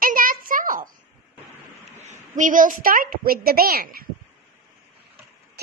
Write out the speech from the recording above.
And that's all. We will start with the band.